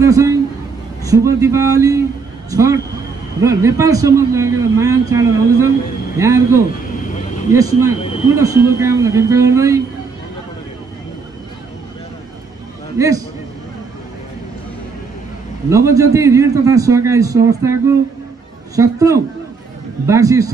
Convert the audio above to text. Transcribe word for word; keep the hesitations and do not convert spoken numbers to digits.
दशैं, शुभ दीपावली, छठ र नेपाल सम्बत लागेर महान चाडहरू आउँदैछन्। यहाँहरूको यसमा पूर्ण शुभकामना व्यक्त गर्दै यस नवज्योति ऋण तथा सहकारी संस्थाको सत्रौँ वार्षिक।